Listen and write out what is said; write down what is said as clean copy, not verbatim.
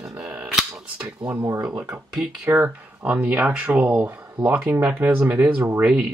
And then let's take one more little peek here on the actual locking mechanism. It is raised.